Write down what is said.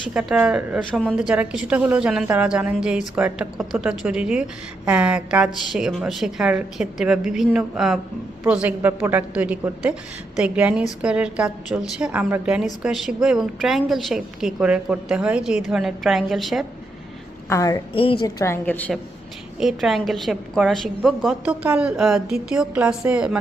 শেখাটার সম্বন্ধে যারা কিছুটা হলেও জানেন তারা জানেন যে এই স্কোয়ারটা কতটা জরুরি কাজ শেখার ক্ষেত্রে বা বিভিন্ন প্রজেক্ট বা প্রোডাক্ট তৈরি করতে। তো এই গ্র্যানি স্কোয়ারের কাজ চলছে, আমরা গ্র্যানি স্কোয়ার শিখবো এবং ট্রায়াঙ্গেল শেপ কী করে করতে হয়, যে এই ধরনের ট্রায়াঙ্গেল শেপ আর এই যে ট্রায়াঙ্গেল শেপ, এই ট্রায়াঙ্গেল শেপ করা শিখবো। গতকাল দ্বিতীয় ক্লাসে।